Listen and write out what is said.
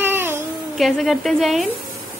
कैसे करते हैं जय हिंद?